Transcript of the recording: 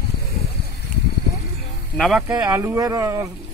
नमक है, आलू है और।